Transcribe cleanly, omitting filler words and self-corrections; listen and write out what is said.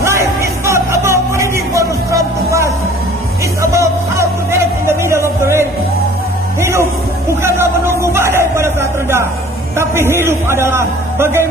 Life is not about waiting for the storm to pass. It's about how to dance in the middle of the rain. Hidup bukanlah menunggu badai pada saat reda, tapi hidup adalah bagaimana.